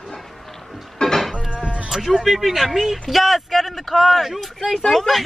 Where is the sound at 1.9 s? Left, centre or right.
Centre.